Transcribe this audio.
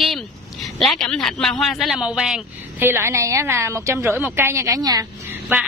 Kim, lá cẩm thạch mà hoa sẽ là màu vàng. Thì loại này là 150 một cây nha cả nhà. Và.